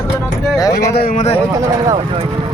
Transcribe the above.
ওই মাথায়, ওই মাথায়। ওইখানে।